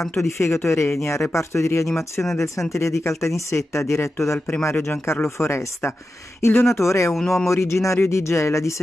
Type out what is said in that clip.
Di fegato e reni al reparto di rianimazione del Sant'Elia di Caltanissetta, diretto dal primario Giancarlo Foresta. Il donatore è un uomo originario di Gela di